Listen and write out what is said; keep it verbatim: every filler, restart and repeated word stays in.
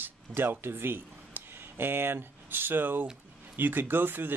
delta V. And so you could go through the